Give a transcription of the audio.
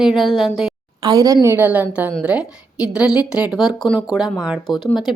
Needle ಅಂದರೆ, iron needle ಅಂತ ಅಂದರೆ ಇದರಲ್ಲಿ ಥ್ರೆಡ್ ವರ್ಕೂ ಕೂಡ ಮಾಡ್ಬೋದು ಮತ್ತು.